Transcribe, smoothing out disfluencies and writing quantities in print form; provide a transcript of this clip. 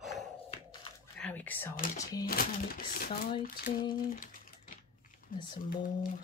How exciting, how exciting. There's some more.